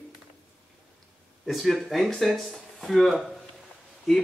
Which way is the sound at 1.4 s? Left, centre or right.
Centre.